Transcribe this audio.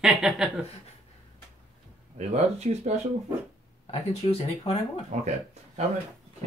Are you allowed to choose special? I can choose any card I want. Okay. I'm gonna.